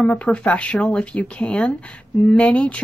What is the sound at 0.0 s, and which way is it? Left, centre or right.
Speech, centre.